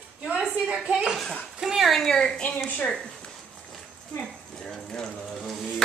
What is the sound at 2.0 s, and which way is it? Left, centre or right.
Speech, centre.